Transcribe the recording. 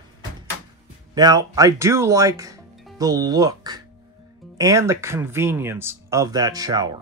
Now, I do like the look and the convenience of that shower.